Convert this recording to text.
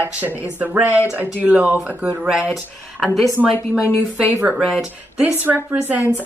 Is the red. I do love a good red, and this might be my new favorite red. This represents